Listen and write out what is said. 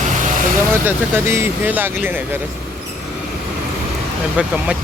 त्याच्यामुळे त्याचं कधी हे लागली नाही गरज. हे बघा.